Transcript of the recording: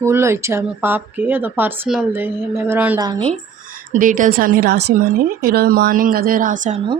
స్కూల్లో ఇచ్చాము పాపకి, ఏదో పర్సనల్ది మెమొరాండా అని డీటెయిల్స్ అన్నీ రాసిమని. ఈరోజు మార్నింగ్ అదే రాశాను.